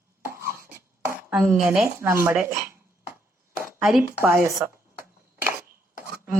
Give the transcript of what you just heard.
അങ്ങനെ നമ്മുടെ അരിപ്പായസം.